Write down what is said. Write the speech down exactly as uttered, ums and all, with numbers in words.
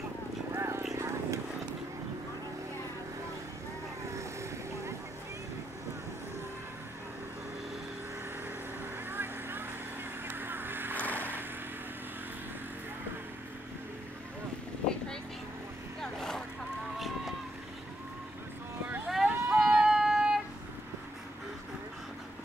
Hey, Tracy, we got a horse coming our way. Loose horse!